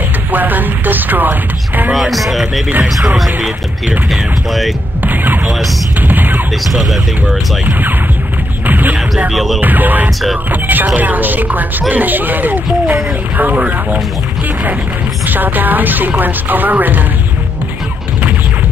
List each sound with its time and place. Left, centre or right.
0.3 s chopping: right
2.0 s speech: centre
4.1 s speech: centre
5.0 s speech: right
5.9 s music: right
6.7 s speech: centre
8.6 s music: right
9.3 s speech: centre
9.6 s speech: right
15.2 s speech: right